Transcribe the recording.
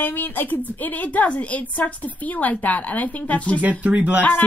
I mean? Like, it does. It starts to feel like that. And I think that's if we get three blacks.